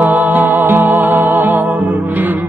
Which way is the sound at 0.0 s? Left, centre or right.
Right.